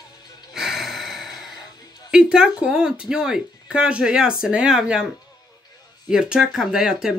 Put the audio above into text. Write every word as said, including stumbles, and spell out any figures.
I tako on ti njoj kaže, ja se ne javljam jer čekam da ja tebi